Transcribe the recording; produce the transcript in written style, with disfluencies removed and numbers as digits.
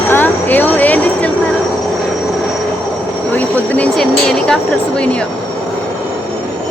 ఏం తీసుకెళ్తున్నారు? ఈ పొద్దు నుంచి ఎన్ని హెలికాప్టర్స్ పోయినాయో.